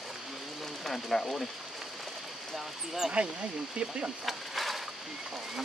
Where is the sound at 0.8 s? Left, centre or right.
Centre.